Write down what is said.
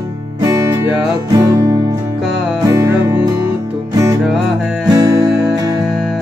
याकूब का प्रभु तू मेरा है।